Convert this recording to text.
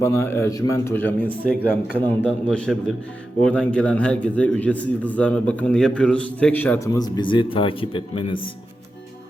Bana Ercüment Hocam Instagram kanalından ulaşabilir. Oradan gelen herkese ücretsiz yıldızname bakımını yapıyoruz. Tek şartımız bizi takip etmeniz.